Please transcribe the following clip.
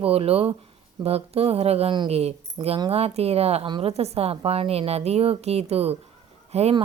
बोलो भक्तो हर गंगे, गंगा तेरा अमृत सा पानी, नदियों की तू है।